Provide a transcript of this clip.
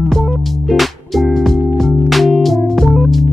(no speech)